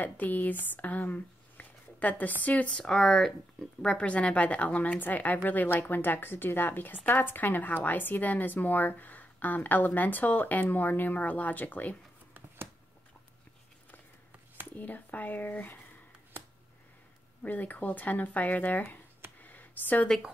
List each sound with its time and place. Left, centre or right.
0.0 s a woman's voice: left
0.7 s a sound: left
2.4 s a woman's voice: left
2.7 s speech: centre
3.8 s a woman's voice: centre
14.8 s a woman's voice: left
17.4 s a woman's voice: left
19.4 s a sound: left